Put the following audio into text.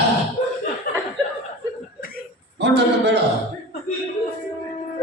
ನೋಡ್ಬೇಕು ಬೇಡ.